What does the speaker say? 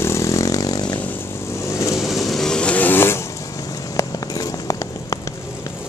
(no speech)